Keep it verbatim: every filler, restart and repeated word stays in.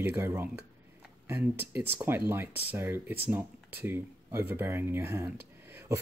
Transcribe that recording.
Go wrong. And it's quite light, so it's not too overbearing in your hand. Of